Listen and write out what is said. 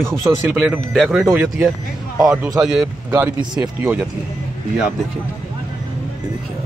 खूबसूरत seal plate decorate हो जाती है और दूसरा ये गाड़ी भी सेफ्टी हो जाती है। ये आप देखिए, ये देखिए।